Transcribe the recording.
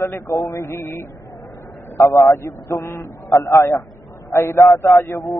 لقومه أوعجبتم الآية، أي لا تعجبوا.